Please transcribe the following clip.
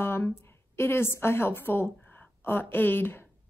It is a helpful aid.